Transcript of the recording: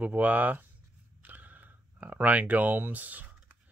Beaubois, Ryan Gomes.